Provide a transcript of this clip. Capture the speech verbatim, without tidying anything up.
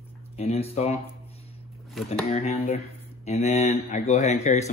and install with an air handler. And then I go ahead and carry some.